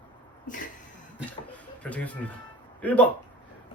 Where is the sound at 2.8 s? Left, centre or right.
Centre.